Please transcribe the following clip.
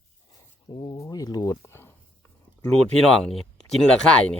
โอ้ย หลุด หลุดพี่น้องนี่ กินละค่ายนี่